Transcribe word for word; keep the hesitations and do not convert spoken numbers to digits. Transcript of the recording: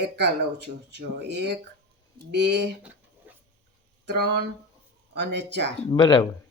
એકા લઉં છું. જો, એક, બે, ત્રણ અને ચાર. બરાબર.